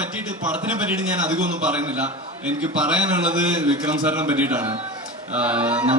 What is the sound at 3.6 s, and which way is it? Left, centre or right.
A man's voice, centre.